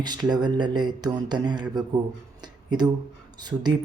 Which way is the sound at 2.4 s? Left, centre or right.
Centre.